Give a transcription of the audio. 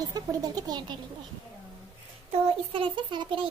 इसका पूरी बेल के तैयार कर लेंगे। तो इस तरह से सारा पेड़ा।